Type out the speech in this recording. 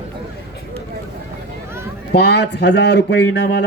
5000 रुपये इनामाला.